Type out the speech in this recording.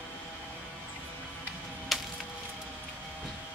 (no speech)